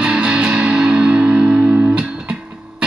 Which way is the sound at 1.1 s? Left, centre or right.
Right.